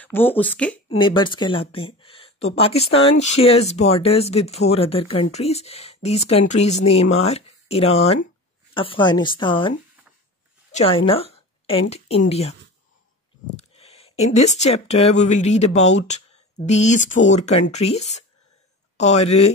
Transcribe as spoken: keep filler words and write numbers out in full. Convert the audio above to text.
वो उसके neighbours कहलाते हैं। तो Pakistan shares borders with four other countries. These countries name are Iran, Afghanistan, China and India. In this chapter we will read about these four countries और।